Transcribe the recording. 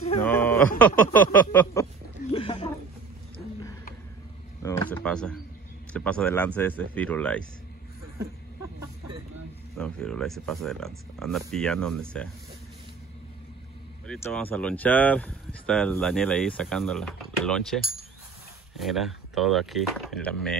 No. No, se pasa. Se pasa de lanza ese Firulais. Don Firulais se pasa de lanza. Anda pillando donde sea. Ahorita vamos a lonchar. Está el Daniel ahí sacando la lonche. Mira, todo aquí en la mesa.